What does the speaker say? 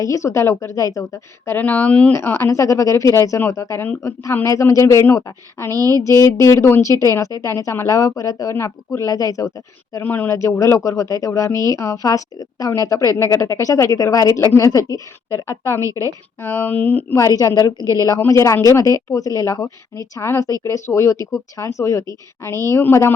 सुद्धा लवकर जायचं होतं, कारण आनंदसागर वगैरे फिरायचं नव्हतं, कारण थांबण्याचं म्हणजे वेळ नव्हता आणि जे 1:30-2ची ट्रेन असते त्यानेच आम्हाला परत नागपूरला जायचं होतं. तर म्हणूनच जेवढं लवकर होतं आहे तेवढं आम्ही फास्ट धावण्याचा प्रयत्न करत आहे. कशासाठी? तर वारीत लागण्यासाठी. तर आत्ता आम्ही इकडे वारीच्या अंदर गेलेलो आहो, म्हणजे रांगेमध्ये पोहोचलेलो आहो आणि छान असं इकडे सोय होती, खूप छान सोय होती आणि मधा.